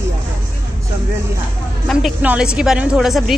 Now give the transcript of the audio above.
दिया है। So I am really happy. Ma'am, technology के बारे में थोड़ा सा ब्रीफ।